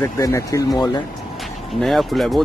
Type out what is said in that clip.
सकते हैं निखिल मॉल है, नया खुला है, बहुत।